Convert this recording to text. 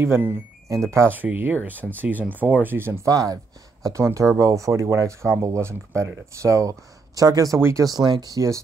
Even in the past few years, in Season 4, Season 5, a twin turbo 41X combo wasn't competitive. So Chuck is the weakest link. He is